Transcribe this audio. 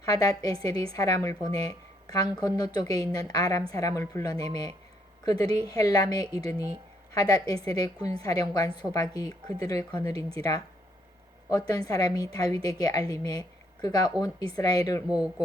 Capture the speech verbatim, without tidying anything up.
하닷 에셀이 사람을 보내 강 건너쪽에 있는 아람 사람을 불러내매 그들이 헬람에 이르니 하닷 에셀의 군사령관 소박이 그들을 거느린지라. 어떤 사람이 다윗에게 알리매 그가 온 이스라엘을 모으고.